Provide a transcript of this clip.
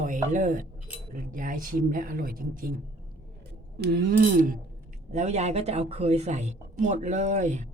อยเลิศ ยายชิมแล้วอร่อยจริงๆ แล้วยายก็จะเอาเคยใส่หมดเลย